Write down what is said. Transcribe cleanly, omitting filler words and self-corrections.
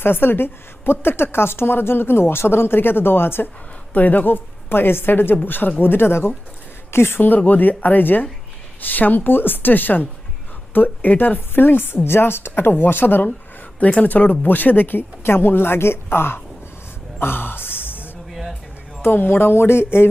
Facility প্রত্যেকটা কাস্টমারের জন্য কিন্তু অসাধারণ তরিকাতে দেওয়া আছে। তো এই দেখো, এই সাইডে যে বসার গদিটা দেখো কি সুন্দর গদি, আর এই যে শ্যাম্পু স্টেশন, তো এটার ফিলিংস জাস্ট একটা অসাধারণ। তো এখানে চলো একটু বসে দেখি কেমন লাগে। আহ আহ তো মোটামুটি এই।